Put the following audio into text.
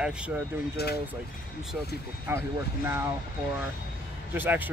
Extra doing drills, like you still people out here working now, or just extra.